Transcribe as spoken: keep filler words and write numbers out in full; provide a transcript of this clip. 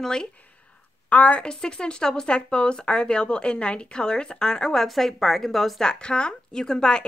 Our six inch double stack bows are available in ninety colors on our website, bargain bows dot com. You can buy